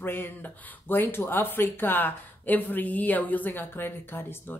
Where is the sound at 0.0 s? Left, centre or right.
Left.